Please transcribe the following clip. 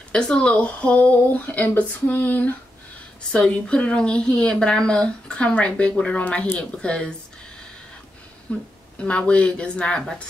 It's a little hole in between, so you put it on your head, but I'm gonna come right back with it on my head because my wig is not about to